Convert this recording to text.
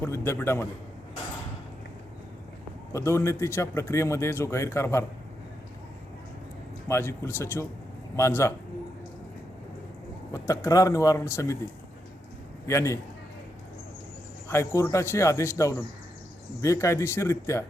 विद्यापीठामध्ये पदोन्नतीच्या प्रक्रियेमध्ये जो गैरकारभार माजी कुलसचिव मांजा व तक्रार निवारण समिती यांनी हायकोर्टाचे आदेश डावलून बेकायदेशीररित्या.